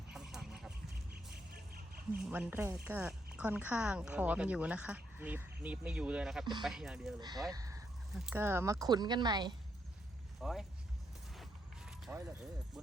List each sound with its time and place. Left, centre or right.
0.1 s duck: centre
1.5 s a sound: right
2.3 s speech: centre
6.4 s speech: centre
6.7 s speech: centre
7.2 s speech: centre
7.5 s a sound: centre
8.1 s speech: centre
10.4 s speech: centre
11.3 s a sound: centre